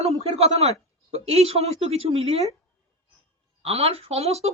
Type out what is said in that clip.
মুখের কথা নয়। তো এই সমস্ত কিছু মিলিয়ে আমার সমস্ত।